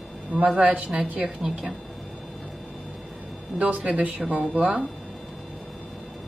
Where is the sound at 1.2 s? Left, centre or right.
Centre.